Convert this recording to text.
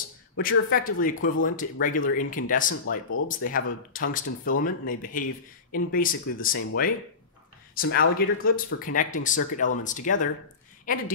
which are effectively equivalent to regular incandescent light bulbs. They have a tungsten filament and they behave in basically the same way. Some alligator clips for connecting circuit elements together, and a